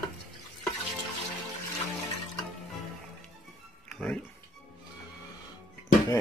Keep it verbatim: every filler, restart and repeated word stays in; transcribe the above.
Right. Okay.